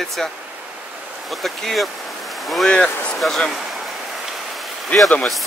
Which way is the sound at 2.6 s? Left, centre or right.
Centre.